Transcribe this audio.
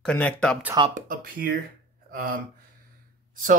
Connect up top up here. So